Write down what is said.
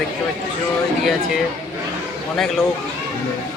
দেখতে পাচ্ছ এদিকে আছে অনেক লোক।